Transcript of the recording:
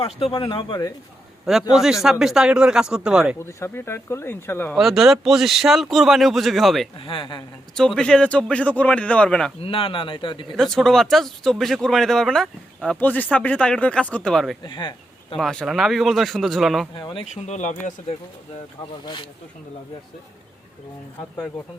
আসতেও পারে, নাও পারে। 25-26 টার্গেট করে কাজ করতে পারে। 25-26 টার্গেট করলে ইনশাল্লাহ হবে। অর্থাৎ 2025 সাল কুরবানি উপযোগী হবে। হ্যাঁ। 24-এ তো কুরবানি দিতে পারবে না। না না না, এটা এটা ছোট বাচ্চা, 24-এ কুরবানি দিতে পারবে না, 25-26-এ টার্গেট করে কাজ করতে পারবে। হ্যাঁ। মাশাআল্লাহ, নাভি কম্বল তো সুন্দর ঝুলানো। হ্যাঁ, অনেক সুন্দর লাভি আছে, দেখো ভাবার বাইরে এত সুন্দর লাভি আছে এবং হাত পায়ের গঠন।